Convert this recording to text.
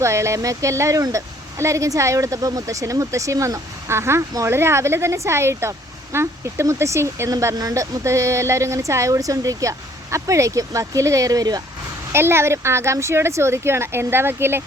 ഇളയമ്മയൊക്കെ എല്ലാവരും ഉണ്ട്. എല്ലാവർക്കും ചായ കൊടുത്തപ്പോൾ മുത്തശ്ശനും മുത്തശ്ശിയും വന്നു. ആഹാ, മോള് രാവിലെ തന്നെ ചായ ഇട്ടോ? ആ ഇട്ട് മുത്തശ്ശി എന്നും പറഞ്ഞുകൊണ്ട് എല്ലാവരും ഇങ്ങനെ ചായ കുടിച്ചുകൊണ്ടിരിക്കുക. അപ്പോഴേക്കും വക്കീൽ കയറി വരിക. എല്ലാവരും ആകാംക്ഷയോടെ ചോദിക്കുകയാണ്, എന്താ വക്കീലെ?